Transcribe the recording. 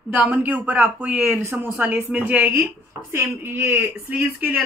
दामन के ऊपर आपको ये समोसा लेस मिल जाएगी। सेम ये स्लीव्स के लिए।